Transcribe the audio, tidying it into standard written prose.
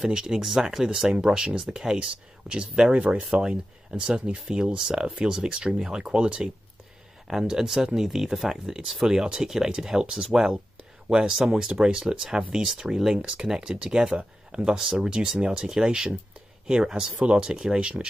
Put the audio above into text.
Finished in exactly the same brushing as the case, which is very, very fine and certainly feels of extremely high quality. And certainly the fact that it's fully articulated helps as well, where some Oyster bracelets have these three links connected together and thus are reducing the articulation. Here it has full articulation, which